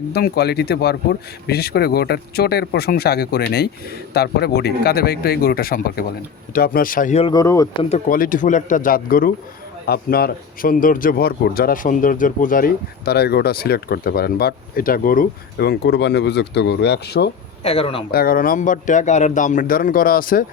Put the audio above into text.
একদম কোয়ালিটিতে ভরপুর। বিশেষ করে গরুটার চোটের প্রশংসা আগে করে নেই, তারপরে বডি। কাদের ভাই, একটু এই গরুটা সম্পর্কে বলেন। এটা আপনার শাহিওয়াল গরু, অত্যন্ত কোয়ালিটিফুল একটা জাত গরু, আপনার সৌন্দর্য ভরপুর। যারা সৌন্দর্যের পূজারী তারা এই গরুটা সিলেক্ট করতে পারেন। বাট এটা গরু এবং কোরবানি উপযুক্ত গরু। 111 নম্বর। 11 নম্বর ট্যাগ, আর এর দাম নির্ধারণ করা আছে।